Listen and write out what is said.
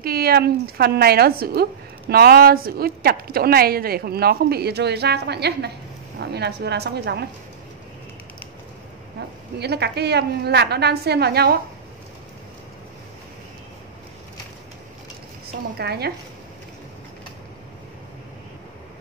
Cái phần này nó giữ chặt cái chỗ này để nó không bị rời ra các bạn nhé. Này, đó, mình làm vừa làm xong cái gióng này. Đó, nghĩa là các cái lạt nó đan xen vào nhau á. Xong một cái nhé.